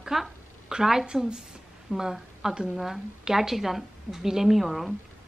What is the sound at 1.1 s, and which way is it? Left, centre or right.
A woman's voice, centre.